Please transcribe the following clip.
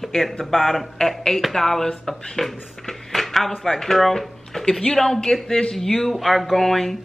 At the bottom at $8 a piece. I was like, girl, if you don't get this, you are going